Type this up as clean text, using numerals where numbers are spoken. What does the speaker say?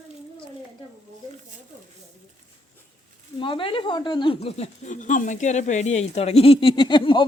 മൊബൈലിൽ ഫോട്ടോ ഒന്നും എടുക്കൂല. അമ്മയ്ക്ക് വരെ പേടിയായി തുടങ്ങി.